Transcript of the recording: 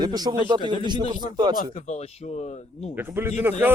Я пішов надати юридичну Зачекайте, людина ж нам сама консультацію. сказала, що ну, Якби людина дійсно, я сказала,